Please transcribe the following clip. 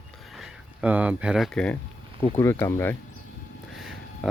ভেড়াকে কুকুরে কামড়ায়।